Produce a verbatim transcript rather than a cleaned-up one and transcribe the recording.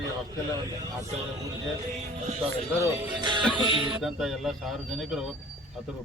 Hostel ಒಂದು ಆಗ್ತಾ ಇದೆ ಊರಿಗೆ. ತಾವೆಲ್ಲರೂ ಇಲ್ಲಿದ್ದಂಥ ಎಲ್ಲ ಸಾರ್ವಜನಿಕರು ಅದ್ರ.